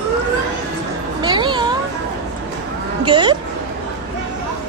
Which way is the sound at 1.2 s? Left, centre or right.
Centre.